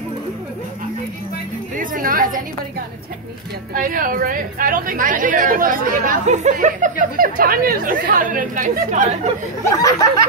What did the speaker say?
These are not. Has anybody gotten a technique yet? I know, right? I don't think any of us about the same. Tanya's just having a nice time.